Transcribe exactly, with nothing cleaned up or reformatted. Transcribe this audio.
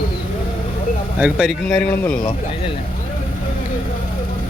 അവർക്ക് പരിക്കും കാര്യങ്ങളൊന്നും ഇല്ലല്ലോ? ഇല്ലല്ല.